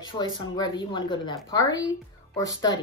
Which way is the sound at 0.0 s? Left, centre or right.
Centre.